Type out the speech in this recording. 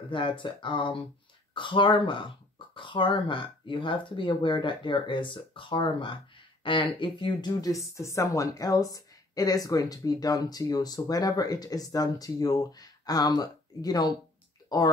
that karma, you have to be aware that there is karma. And if you do this to someone else, it is going to be done to you. So whenever it is done to you, you know, or